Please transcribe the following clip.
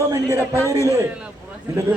என்கிற பெயரிலே இந்த.